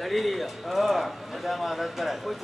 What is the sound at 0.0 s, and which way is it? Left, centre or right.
Speech, centre.